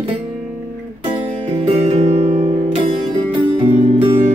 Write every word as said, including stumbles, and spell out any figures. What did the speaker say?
(no speech)